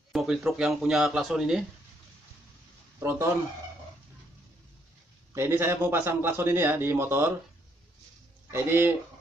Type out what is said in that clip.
Mobil truk yang punya klakson ini, tronton. Nah, ini saya mau pasang klakson ini ya di motor. Nah, ini.